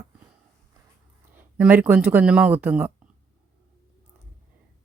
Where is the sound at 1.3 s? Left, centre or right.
Centre.